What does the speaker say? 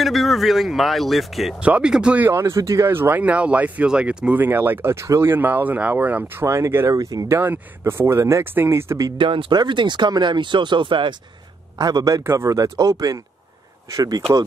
Going to be revealing my lift kit. So I'll be completely honest with you guys, right now life feels like it's moving at like a trillion miles an hour, and I'm trying to get everything done before the next thing needs to be done. But everything's coming at me so fast. I have a bed cover that's open. It should be closed.